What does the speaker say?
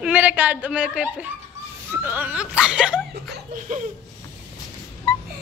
मेरे काट दो, मेरे को।